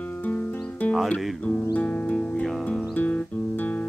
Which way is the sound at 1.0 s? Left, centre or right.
Left.